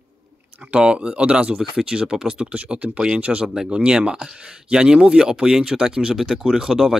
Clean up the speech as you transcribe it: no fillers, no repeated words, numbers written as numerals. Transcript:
To od razu wychwyci, że po prostu ktoś o tym pojęcia żadnego nie ma. Ja nie mówię o pojęciu takim, żeby te kury hodować.